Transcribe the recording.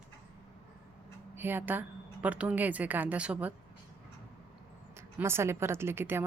हे आता परतून घ्यायचे कांद्यासोबत. मसाले परतले की त्यामध्ये.